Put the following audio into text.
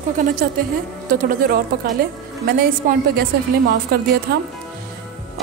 करना चाहते हैं तो थोड़ा देर और पका लें। मैंने इस पॉइंट पर गैस का फ्लेम ऑफ कर दिया था।